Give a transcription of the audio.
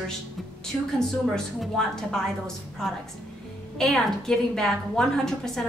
To consumers who want to buy those products, and giving back 100%